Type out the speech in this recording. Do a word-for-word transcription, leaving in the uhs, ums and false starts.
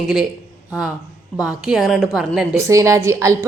എങ്കിലേ ആ ബാക്കി അങ്ങനെ പറഞ്ഞിട്ടുണ്ട്. ഹുസൈനാജി അല്പ.